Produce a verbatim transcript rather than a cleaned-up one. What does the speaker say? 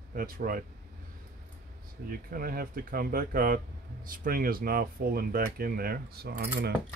That's right. So you kind of have to come back out. The spring is now fallen back in there. So I'm gonna